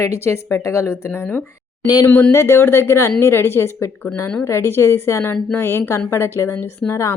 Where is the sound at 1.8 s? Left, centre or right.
Left.